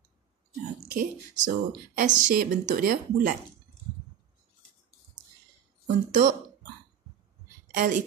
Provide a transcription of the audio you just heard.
Okay, so S shape bentuk dia bulat. Untuk L.